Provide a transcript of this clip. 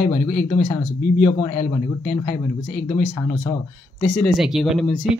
भनेको एकदमै सानो छ। बिबी अपन एल भनेको टेन फाइ भनेको चाहिँ एकदमै सानो छ। त्यसैले चाहिँ के गर्ने भनेपछि।